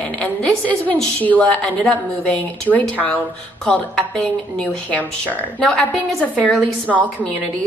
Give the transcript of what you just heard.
And this is when Sheila ended up moving to a town called Epping, New Hampshire. Now, Epping is a fairly small community.